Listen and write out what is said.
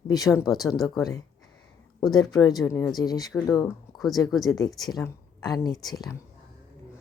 ভীষণ পছন্দ করে। ওদের প্রয়োজনীয় জিনিসগুলো খুঁজে খুঁজে দেখছিলাম আর নিচ্ছিলাম।